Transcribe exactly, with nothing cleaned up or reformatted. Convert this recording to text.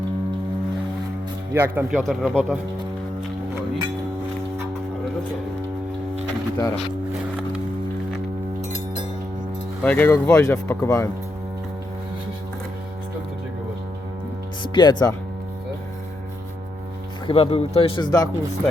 Jak tam, Piotr, robota? Powoli. Ale do przodu. I gitara. Po jakiego gwoździa wpakowałem? Skąd takiego masz? Z pieca. Chyba był to jeszcze z dachu z tego.